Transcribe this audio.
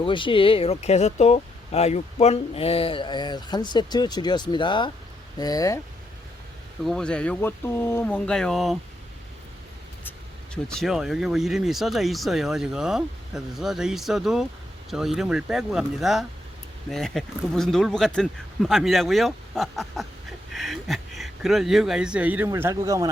이것이 이렇게 해서 또 6번 한 세트 줄이었습니다. 예. 이거 보세요. 요것도 뭔가요? 좋지요. 여기 뭐 이름이 써져 있어요, 지금. 그래서 써져 있어도 저 이름을 빼고 갑니다. 네. 그 무슨 놀부 같은 마음이냐고요? 그럴 이유가 있어요. 이름을 달고 가면.